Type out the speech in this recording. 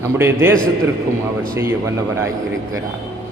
நம்முடைய தேசத்திற்கும் அவர் செய்ய வல்லவராய் இருக்கிறார்.